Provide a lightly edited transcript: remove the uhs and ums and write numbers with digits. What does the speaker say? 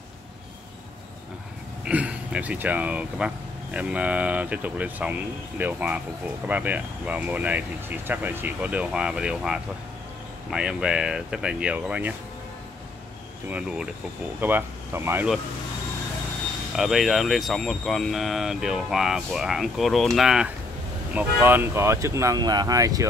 Em xin chào các bác. Em tiếp tục lên sóng điều hòa phục vụ các bác đấy ạ. Vào mùa này thì chắc là chỉ có điều hòa và điều hòa thôi. Máy em về rất là nhiều các bác nhé. Chúng là đủ để phục vụ các bác thoải mái luôn. Bây giờ em lên sóng một con điều hòa của hãng Corona. Một con có chức năng là 2 chiều.